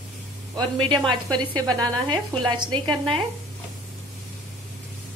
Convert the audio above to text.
और मीडियम आंच पर इसे बनाना है, फुल आंच नहीं करना है।